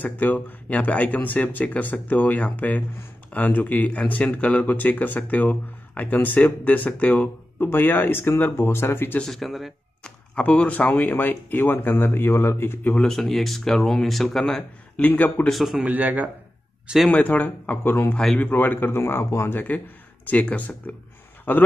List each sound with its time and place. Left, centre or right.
0.0 s speech: left
9.2 s speech: centre
10.0 s speech: centre; by 12.9 s left
13.1 s speech: centre
15.0 s speech: left
15.4 s speech: centre
15.8 s a man's voice: right
17.1 s speech: left
20.2 s speech: centre